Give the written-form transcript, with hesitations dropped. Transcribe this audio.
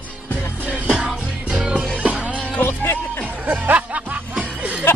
Colton.